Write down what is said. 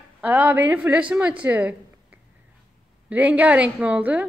Aa, benim flaşım açık. Rengarenk mi oldu?